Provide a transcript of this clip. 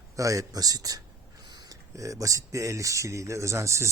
Gayet basit. Basit bir el işçiliğiyle özensiz.